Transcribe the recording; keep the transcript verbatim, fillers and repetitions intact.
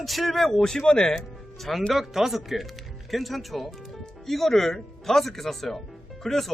칠백오십 원에 장각 다섯 개 괜찮죠? 이거를 다섯 개 샀어요. 그래서.